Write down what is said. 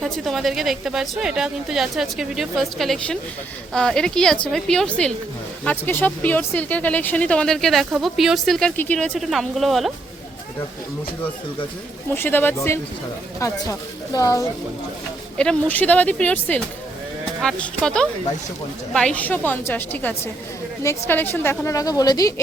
দেখাচ্ছি তোমাদেরকে, দেখতে পাচ্ছ এটা কিন্তু যাচ্ছে আজকে video first collection. এটা কি যাচ্ছে ভাই? Pure silk. আজকে সব পিওর সিল্কের কালেকশনই তোমাদেরকে দেখাবো। পিওর সিল্ক আর কি কি রয়েছে একটু নামগুলো বলো। এটা মুর্শিদাবাদ সিল্ক আছে। মুর্শিদাবাদ সিল্ক। ছাড়া। আচ্ছা, এটা মুর্শিদাবাদি পিওর সিল্ক। আট কত? 2250। 2250, ঠিক আছে। নেক্সট কালেকশন দেখানোর আগে বলে দিই।